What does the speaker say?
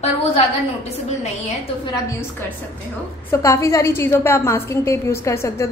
पर वो ज़्यादा नोटिसेबल नहीं है, तो फिर आप यूज़ कर सकते हो। काफ़ी सारी चीज़ों पे आप masking tape use कर सकते हो।